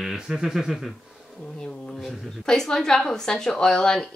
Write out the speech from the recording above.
Place one drop of essential oil on